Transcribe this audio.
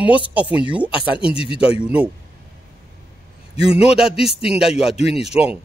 Most often you as an individual, you know. You know that this thing that you are doing is wrong.